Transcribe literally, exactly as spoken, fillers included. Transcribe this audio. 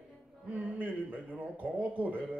Mmiri menyụrụ ọkụ, ọkụ rere.